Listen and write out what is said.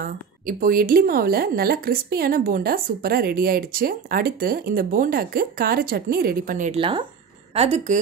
இப்போ இட்லி மாவில் நல்லா கிறிஸ்பியான போண்டா சூப்பராக ரெடி ஆயிடுச்சு. அடுத்து இந்த போண்டாக்கு கார சட்னி ரெடி பண்ணிடலாம். அதுக்கு